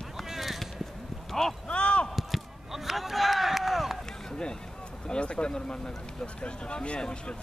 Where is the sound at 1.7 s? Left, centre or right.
Left.